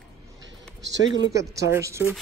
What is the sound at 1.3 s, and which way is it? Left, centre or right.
Speech, centre.